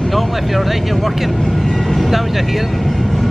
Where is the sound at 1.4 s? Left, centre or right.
Centre.